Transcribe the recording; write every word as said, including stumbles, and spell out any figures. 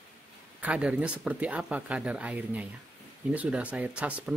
Kadarnya seperti apa kadar airnya ya. Ini sudah saya cas penuh.